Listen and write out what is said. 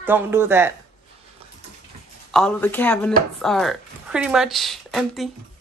Don't do that. All of the cabinets are pretty much empty.